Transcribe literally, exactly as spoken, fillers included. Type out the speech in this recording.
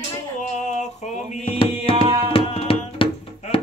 Asamiya.